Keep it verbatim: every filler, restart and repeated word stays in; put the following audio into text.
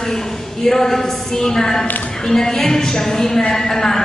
I roditi sina i nadjenut će mu ime Emanuel.